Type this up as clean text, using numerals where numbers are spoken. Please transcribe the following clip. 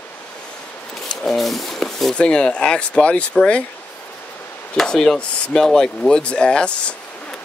Little thing of Axe body spray, just so you don't smell like woods ass.